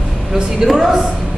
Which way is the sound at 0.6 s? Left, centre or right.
Centre.